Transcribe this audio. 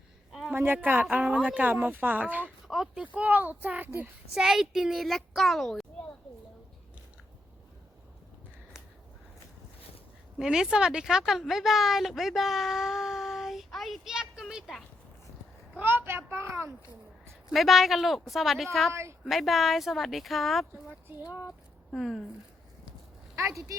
บรรยากาศเอาบรรยากาศมาฝาก Otti koulut särki, se heitti niille kaloja. นี่นี่สวัสดีครับกันบ๊ายบายลูกบ๊ายบาย Ai, tiedätkö mitä? Roope on parantunut. บ๊ายบายกันลูก สวัสดีครับบ๊ายบาย สวัสดีครับ สวัสดีครับ อืม Äiti.